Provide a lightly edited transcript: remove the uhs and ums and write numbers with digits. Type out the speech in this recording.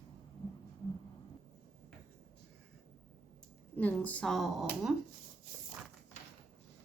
12